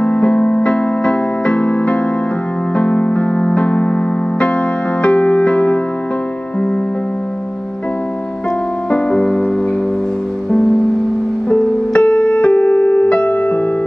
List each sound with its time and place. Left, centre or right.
0.0 s music: left
2.8 s electric piano: left
8.9 s music: centre
11.4 s music: left